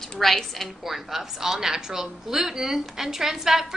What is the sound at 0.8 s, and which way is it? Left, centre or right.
A woman's voice, centre.